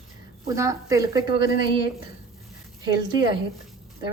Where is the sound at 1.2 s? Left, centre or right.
Left.